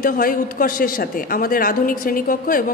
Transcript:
হয় উৎকর্ষের সাথে। আমাদের আধুনিক শ্রেণীকক্ষ এবং।